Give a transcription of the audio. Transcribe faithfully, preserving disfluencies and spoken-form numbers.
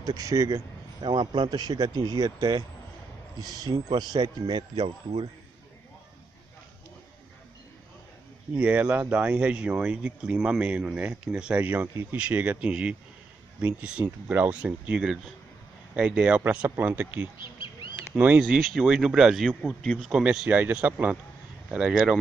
Que chega, é uma planta que chega a atingir até de cinco a sete metros de altura. E ela dá em regiões de clima ameno, né? Aqui nessa região aqui que chega a atingir vinte e cinco graus centígrados. É ideal para essa planta aqui. Não existe hoje no Brasil cultivos comerciais dessa planta. Ela geralmente